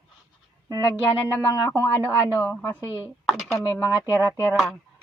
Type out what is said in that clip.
Lagyanan ng mga kung ano-ano kasi may mga tira-tira.